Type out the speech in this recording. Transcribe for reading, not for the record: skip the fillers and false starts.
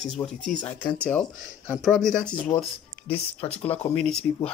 Is what it is. I can't tell. And probably that is what this particular community people.